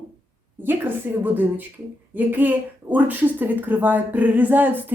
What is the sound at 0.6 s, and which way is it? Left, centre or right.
A woman's voice, right.